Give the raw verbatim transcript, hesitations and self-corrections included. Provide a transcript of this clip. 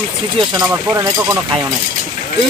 Situation আমার পরে নাই, কখনো খাইও নাই। এই।